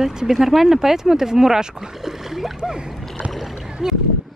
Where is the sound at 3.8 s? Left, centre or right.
Right.